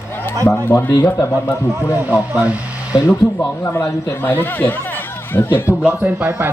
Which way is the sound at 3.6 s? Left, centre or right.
Left.